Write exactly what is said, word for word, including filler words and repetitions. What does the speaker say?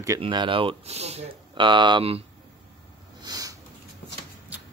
Getting that out. Okay. Um.